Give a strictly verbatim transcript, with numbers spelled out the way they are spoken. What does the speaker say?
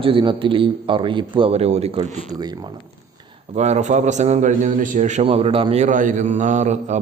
ദിനത്തിൽ ഈ അറിയിപ്പ് അവരെ ഓതിക്കേൾപ്പിക്കുകയുമാണ്. അപ്പോൾ അറഫ പ്രസംഗം കഴിഞ്ഞതിന് ശേഷം അവരുടെ അമീറായിരുന്ന.